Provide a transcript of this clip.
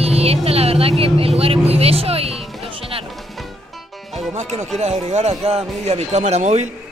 Y esta, la verdad que el lugar es muy bello y lo llenaron. ¿Algo más que nos quieras agregar acá a mí y a mi cámara móvil?